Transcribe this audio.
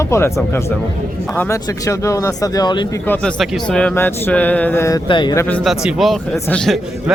No, polecam każdemu. A meczyk się odbył na Stadio Olimpico, to jest taki w sumie mecz tej reprezentacji Włoch, znaczy.